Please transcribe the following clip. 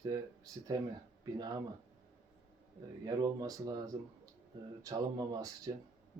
İşte site mi, bina mı, yer olması lazım. Çalınmaması için.